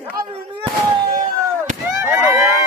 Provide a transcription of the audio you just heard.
Happy New Year!